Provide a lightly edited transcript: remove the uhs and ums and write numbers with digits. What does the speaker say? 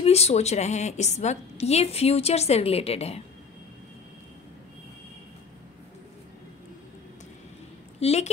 भी सोच रहे हैं इस वक्त, ये फ्यूचर से रिलेटेड है, लेकिन।